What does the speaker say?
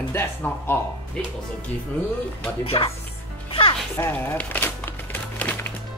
And that's not all. They also give me, what do you guess? Cups. Have.